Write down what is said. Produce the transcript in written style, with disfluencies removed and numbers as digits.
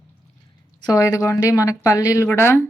So ఇదిగోండి, మనకి పల్లీలు కూడా.